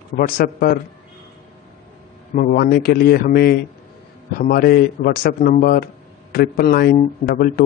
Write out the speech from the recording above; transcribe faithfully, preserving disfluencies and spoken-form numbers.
WhatsApp पर मंगवाने के लिए हमें हमारे WhatsApp number triple nine double two.